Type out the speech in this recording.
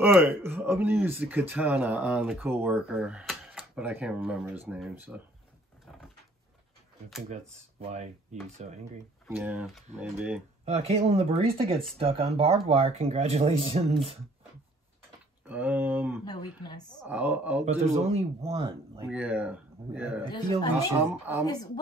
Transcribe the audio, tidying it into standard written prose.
All right, I'm gonna use the katana on the coworker, but I can't remember his name, so. I think that's why he's so angry. Yeah, maybe. Caitlin the barista gets stuck on barbed wire. Congratulations. No weakness. But there's only one. Like, yeah. I feel we should.